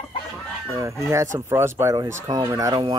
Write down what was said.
He had some frostbite on his comb, and I don't want